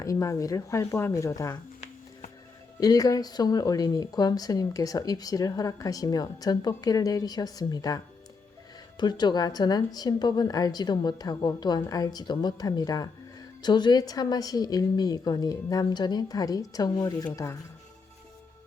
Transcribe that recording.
이마 위를 활보함이로다. 일갈송을 올리니 구암스님께서 입시를 허락하시며 전법계를 내리셨습니다. 불조가 전한 신법은 알지도 못하고 또한 알지도 못함이라. 조주의 차맛이 일미이거니 남전의 달이 정월이로다.